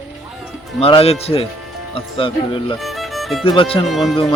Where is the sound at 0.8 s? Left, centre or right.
Left.